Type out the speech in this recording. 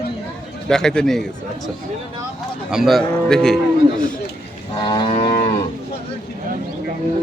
দেখাইতে নিয়ে গেছে। আচ্ছা, আমরা দেখি।